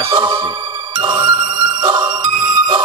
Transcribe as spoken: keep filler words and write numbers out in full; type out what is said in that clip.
H C C.